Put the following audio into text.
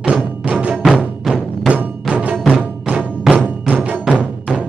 (no speech)